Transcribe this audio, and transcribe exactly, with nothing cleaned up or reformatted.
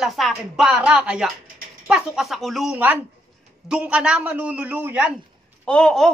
Sa akin, bara kaya pasok ka sa kulungan. Doon ka na manunuluyan. Oo.